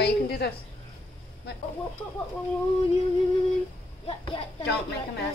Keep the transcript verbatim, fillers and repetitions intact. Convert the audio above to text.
You can do this. Don't make a mess.